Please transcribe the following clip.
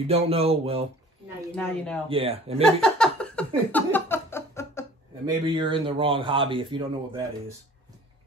You don't know, well, now you know. Yeah, and maybe you're in the wrong hobby if you don't know what that is.